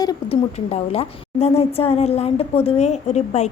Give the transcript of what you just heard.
ഒരു ബുദ്ധിമുട്ടുണ്ടാവില്ല. എന്താണെന്ന് വെച്ചാൽ അവനല്ലാണ്ട് പൊതുവേ ഒരു ബൈക്ക്.